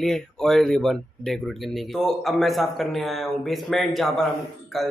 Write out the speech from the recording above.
लिए और ribbon decorate करने के। तो अब मैं साफ करने आया हूँ बेसमेंट, जहाँ पर हम कल।